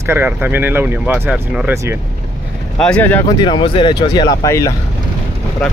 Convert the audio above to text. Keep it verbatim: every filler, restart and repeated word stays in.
Cargar también en la Unión, vamos a ver si nos reciben. Hacia allá continuamos derecho hacia La Paila. Para